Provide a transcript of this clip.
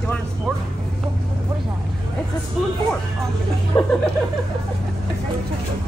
You want a fork? What is that? It's a spoon fork.